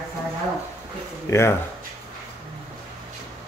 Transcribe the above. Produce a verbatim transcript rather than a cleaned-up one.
I don't. Yeah.